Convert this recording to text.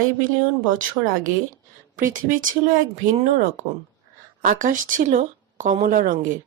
Billion বছর আগে পৃথিবী ছিল এক ভিন্ন রকম। আকাশ ছিল কমলা রঙের।